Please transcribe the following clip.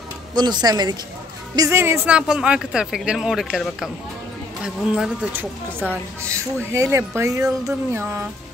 Bunu sevmedik. Biz en iyisi ne yapalım? Arka tarafa gidelim, oradakilere bakalım. Ay bunları da çok güzel. Şu hele bayıldım ya.